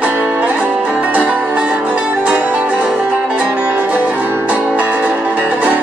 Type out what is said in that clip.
(no speech)